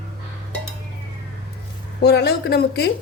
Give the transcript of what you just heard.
ஓரளவுக்கு நமக்கு